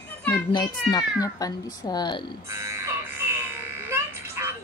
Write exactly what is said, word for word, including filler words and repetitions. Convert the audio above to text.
Midnight snack niya, pandesal.